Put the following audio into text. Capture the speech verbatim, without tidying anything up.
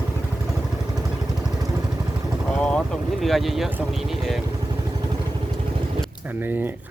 อ๋อ ตรงที่เรือเยอะๆ ตรงนี้นี่เอง อันนี้